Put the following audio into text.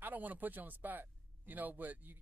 I don't want to put you on the spot, you know, but you.